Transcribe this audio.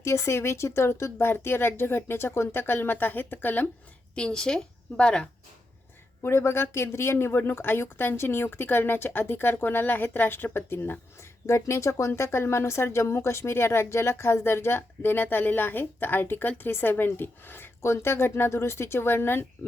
भारतीय सेवेची तरतूद भारतीय राज्यघटनेच्या कोणत्या कलमात आहे? तर कलम 312. पुढे बघा, केंद्रीय निवडणूक आयुक्तांची नियुक्ती करण्याचे अधिकार कोणाला आहेत? राष्ट्रपतींना. घटनेच्या कोणत्या कलमानुसार जम्मू काश्मीर या राज्याला खास दर्जा देण्यात आलेला आहे? तर आर्टिकल 370. कोणत्या घटना दुरुस्तीचे वर्णन?